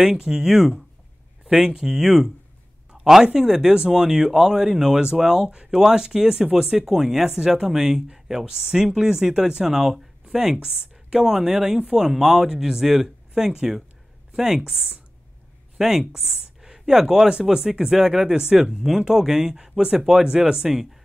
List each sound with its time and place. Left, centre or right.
0.0 s speech: centre
3.3 s speech: centre
5.5 s speech: right
5.8 s speech: centre
16.2 s a sound: centre
17.3 s speech: right
17.6 s speech: centre